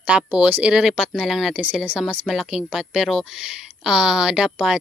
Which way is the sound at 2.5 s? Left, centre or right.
Centre.